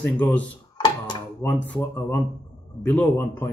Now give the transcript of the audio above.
Thing goes below 1.